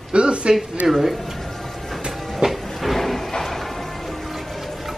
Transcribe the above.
This is safe to do, right?